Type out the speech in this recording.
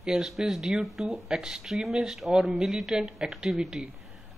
Airspace due to extremist or militant activity.